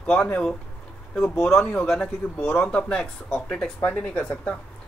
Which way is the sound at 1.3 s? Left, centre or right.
Centre.